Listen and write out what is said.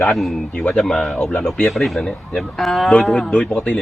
การที่ว่าจะมาเอารัดเอาเปรียบอะไรแบบนี้ โดยปกติ